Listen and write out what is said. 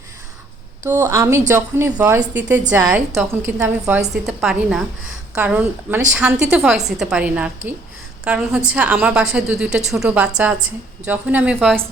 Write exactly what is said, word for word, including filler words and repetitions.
তো আমি যখনই ভয়েস দিতে যাই তখন কিন্তু আমি ভয়েস দিতে পারি না, কারণ মানে শান্তিতে ভয়েস দিতে পারি না আর কি। কারণ হচ্ছে আমার বাসায় দু দুইটা ছোটো বাচ্চা আছে, যখন আমি ভয়েস।